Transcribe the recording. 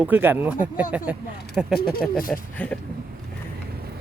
กคือกัน ม่วงสุกบ่